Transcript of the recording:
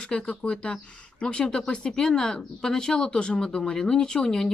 Какой-то. В общем-то, постепенно, поначалу тоже мы думали, ну ничего у нее не